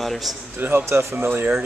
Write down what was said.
Matters. Did it help to have familiarity?